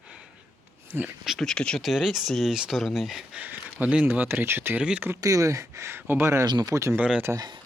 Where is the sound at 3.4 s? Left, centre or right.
Right.